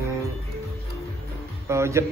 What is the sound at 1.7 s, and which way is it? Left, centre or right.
Speech, centre.